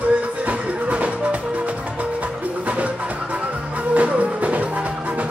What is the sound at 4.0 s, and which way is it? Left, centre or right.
Music, right.